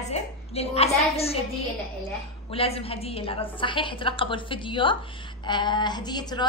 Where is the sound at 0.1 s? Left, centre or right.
Centre.